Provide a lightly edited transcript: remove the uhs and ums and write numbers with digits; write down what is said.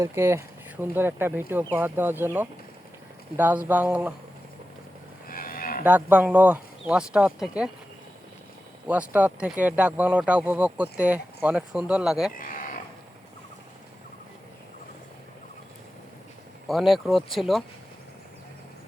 আপনাদেরকে সুন্দর একটা ভিডিও উপহার দেওয়ার জন্য। ডাক bungalow watch tower থেকে ডাক বাংলোটা উপভোগ করতে অনেক সুন্দর লাগে। অনেক রোদ ছিল।